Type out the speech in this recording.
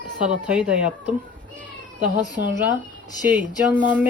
Salatayı da yaptım. Daha sonra Can Muhammed.